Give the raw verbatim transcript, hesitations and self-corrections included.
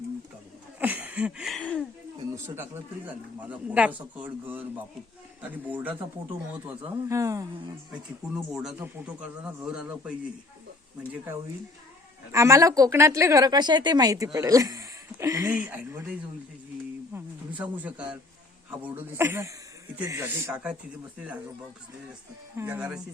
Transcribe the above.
टाकू. ते नुसतं टाकलं तरी चालेल. माझा फोटो सकट घर बापू आणि बोर्डाचा फोटो महत्वाचा. हा. म्हणजे तिकडून बोर्डाचा फोटो काढताना घर आलं पाहिजे, म्हणजे काय होईल? आम्हाला कोकणातले घर कसे आहे ते माहिती पडेल. नाही, ॲडव्हर्टाईज होईल त्याची. तुम्ही सांगू शकाल, हा बोर्ड दिसतो ना, इथेच जाते काका, तिथे बसलेले आजोबा बसलेले असतात या घराशी.